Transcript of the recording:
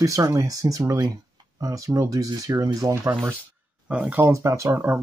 We've certainly seen some real doozies here in these Longprimers. And Collins bats aren't